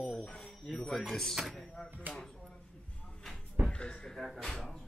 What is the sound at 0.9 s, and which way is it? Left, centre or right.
Speech, centre.